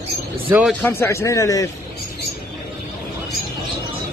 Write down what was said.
الزوج 25,000.